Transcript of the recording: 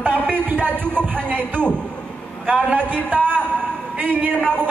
Tapi tidak cukup hanya itu, karena kita ingin melakukan.